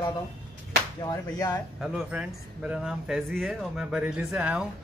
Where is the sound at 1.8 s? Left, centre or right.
Centre.